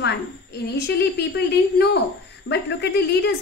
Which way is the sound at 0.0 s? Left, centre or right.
Left.